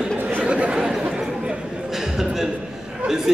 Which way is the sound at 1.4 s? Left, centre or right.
Centre.